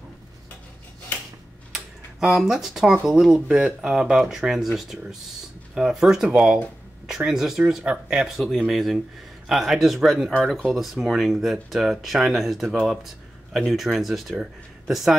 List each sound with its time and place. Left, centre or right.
1.7 s computer keyboard: centre
3.1 s speech: centre
12.8 s a sound: centre
13.7 s speech: centre